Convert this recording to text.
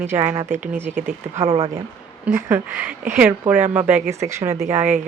নিজে আয়নাতে একটু নিজেকে দেখতে ভালো লাগে। এরপরে আমরা ব্যাগের সেকশনের দিকে আগে।